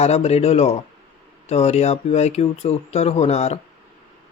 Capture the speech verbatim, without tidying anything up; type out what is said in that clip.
Bread law. तर या P Y क्यूचं उत्तर होणार.